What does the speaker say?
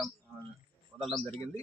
వదలడం జరిగింది.